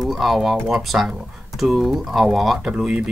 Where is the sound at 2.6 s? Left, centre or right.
Centre.